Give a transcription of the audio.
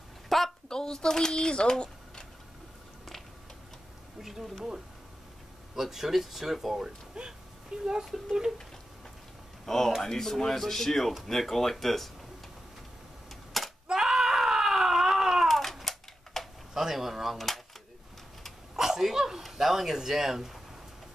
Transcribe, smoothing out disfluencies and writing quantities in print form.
Pop goes the weasel. What'd you do with the bullet? Look, shoot it forward. You lost the bullet. Oh, I need someone as a shield. Nick, go like this. Ah! Something went wrong when I shoot it. See? That one gets jammed.